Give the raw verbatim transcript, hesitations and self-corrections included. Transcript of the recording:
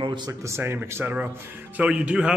Remotes look the same, et cetera. So you do have